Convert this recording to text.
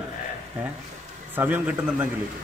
സമയം കിട്ടുന്നുണ്ടെങ്കിൽ.